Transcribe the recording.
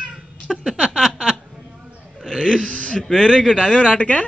Very good. అదే ఆటకా.